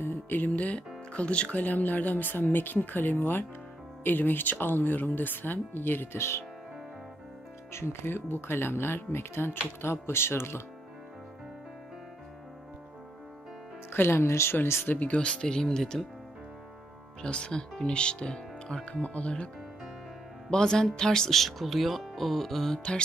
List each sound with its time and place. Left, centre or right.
0.6 s speech: left
1.6 s speech: left
3.2 s speech: left
4.0 s speech: left
7.7 s speech: left
13.9 s speech: left
15.1 s speech: left
15.4 s speech: centre
17.2 s speech: left
19.0 s speech: left
20.4 s speech: centre
21.4 s speech: centre